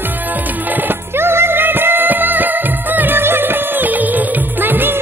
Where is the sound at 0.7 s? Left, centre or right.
Right.